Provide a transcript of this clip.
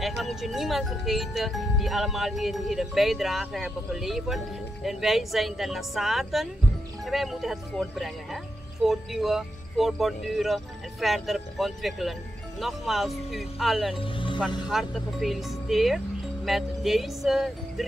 Eigenlijk moet je niemand vergeten die allemaal hier een bijdrage hebben geleverd. En wij zijn de nazaten en wij moeten het voortbrengen. Hè? Voortduwen, voortborduren en verder ontwikkelen. Nogmaals, u allen van harte gefeliciteerd met deze.